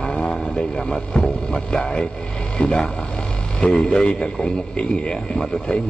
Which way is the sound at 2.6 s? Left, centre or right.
Centre.